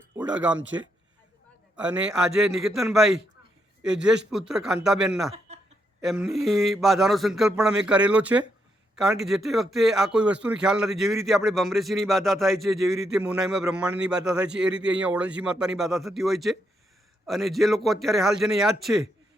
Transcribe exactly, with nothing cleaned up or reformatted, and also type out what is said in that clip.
ઓડા ગામ છે અને આજે નિકેતનભાઈ એ જ્યેષ્ઠ પુત્ર કાંતાબેનના એમની બાધાનો સંકલ્પ પણ અમે કરેલો છે, કારણ કે જે તે વખતે આ કોઈ વસ્તુનો ખ્યાલ નથી. જેવી રીતે આપણે ભમરેસીની બાધા થાય છે, જેવી રીતે મોનાઈમાં બ્રહ્માંડની બાધા થાય છે, એ રીતે અહીંયા ઓળંશી માતાની બાધા થતી હોય છે. અને જે લોકો અત્યારે હાલ જેને યાદ છે.